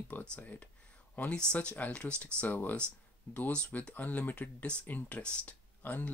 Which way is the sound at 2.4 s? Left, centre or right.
Left.